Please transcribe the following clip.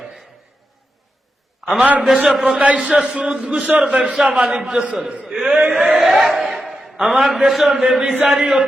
আমার দেশো প্রকাশ্য সুদ ঘুষর ব্যবসা বাণিজ্য চলে। আমার দেশো ব্যভিচারী,